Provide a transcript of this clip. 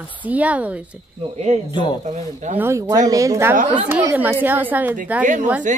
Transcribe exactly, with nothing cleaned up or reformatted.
Demasiado, dice. No, ella sabe también el David. No, igual él, David, pues sí, demasiado sabe el David igual. No sé.